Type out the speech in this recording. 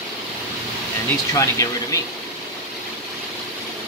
And he's trying to get rid of me.